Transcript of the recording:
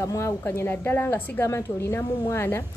Mwawukanye, naddala nga sigamba nti olinamu mwana.